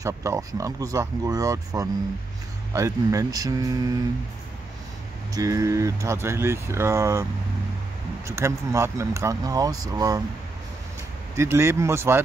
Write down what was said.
Ich habe da auch schon andere Sachen gehört von alten Menschen, die tatsächlich zu kämpfen hatten im Krankenhaus, aber das Leben muss weiter.